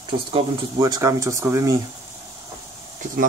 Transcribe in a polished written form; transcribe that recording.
Czosnkowym, czy z bułeczkami czosnkowymi, czy to na